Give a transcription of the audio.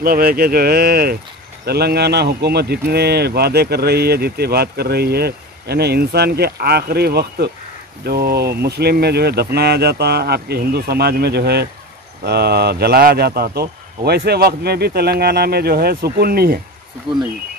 मतलब है कि जो है तेलंगाना हुकूमत जितने वादे कर रही है, जितनी बात कर रही है, यानी इंसान के आखिरी वक्त जो मुस्लिम में जो है दफनाया जाता, आपके हिंदू समाज में जो है जलाया जाता, तो वैसे वक्त में भी तेलंगाना में जो है सुकून नहीं है। सुकून नहीं।